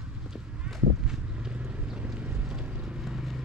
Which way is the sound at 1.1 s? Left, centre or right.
Centre.